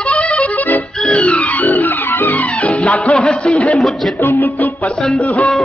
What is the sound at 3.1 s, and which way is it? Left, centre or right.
Speech, centre.